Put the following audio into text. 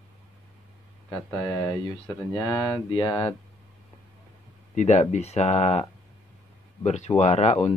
Kata usernya dia tidak bisa bersuara.